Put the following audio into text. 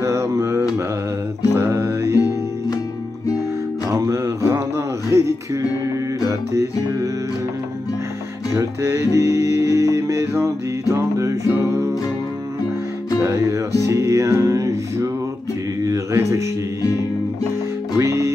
Larme m'a trahi en me rendant ridicule à tes yeux. Je t'ai dit, mais on dit tant de choses. D'ailleurs, si un jour tu réfléchis, oui.